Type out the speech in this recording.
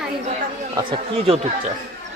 আচ্ছা, কি যৌতুক চায়?